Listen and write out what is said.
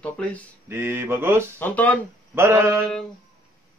Toplis. Di Bagus Nonton Bareng.